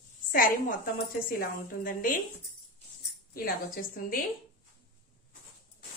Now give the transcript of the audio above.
శారీ మొత్తం వచ్చేసి ఇలా ఉంటుందండి, ఇలాగ వచ్చేస్తుంది.